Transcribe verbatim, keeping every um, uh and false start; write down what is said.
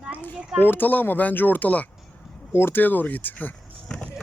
Ortala ama bence ortala. Ortaya doğru git. Heh.